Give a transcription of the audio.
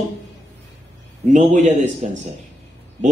No voy a descansar.